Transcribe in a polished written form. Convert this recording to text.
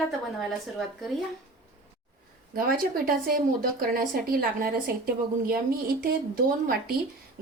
आता बनवायला सुरुवात करूया. गव्हाच्या पिठाचे मोदक करण्यासाठी लागणारं साहित्य बघून घ्या. मी इथे 2 वाटी.